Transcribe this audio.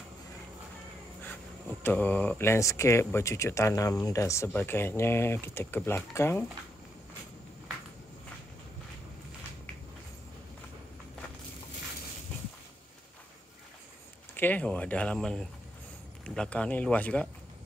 Untuk landscape, bercucuk tanam dan sebagainya. Kita ke belakang. Okey, oh, ada halaman belakang ni luas juga.